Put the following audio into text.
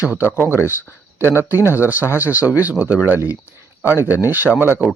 होता काँग्रेस, त्यांना 3626 मतं मिळाली आणि त्यांनी श्यामला.